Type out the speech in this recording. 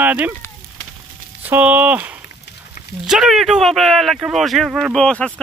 দিম। সো যদি ভিডিঅ'টো ভাল পালে লাইক কৰিব, শ্বেয়াৰ কৰিব, ছাবস্ক্ৰাইব।